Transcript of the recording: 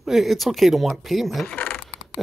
It's okay to want payment.